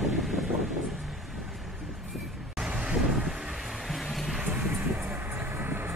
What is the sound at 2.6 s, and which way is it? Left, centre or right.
Vehicle, centre.